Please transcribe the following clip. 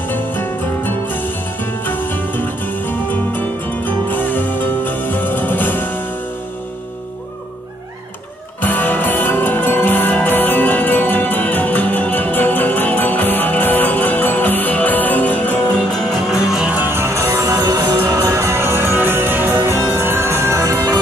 (no speech)